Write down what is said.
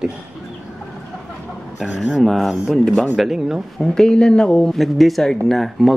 Tana, maambon, di ba? Ang galing, no? Kung kailan ako nag-decide na.